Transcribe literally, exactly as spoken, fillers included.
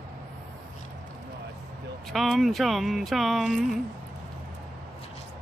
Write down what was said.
Chum, chum, chum.